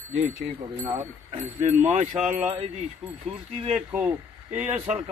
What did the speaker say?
جی، ٹھیک ہو گیا جناب۔ تے ماشاءاللہ ایہدی خوبصورتی ویکھو، ایہہ اصل۔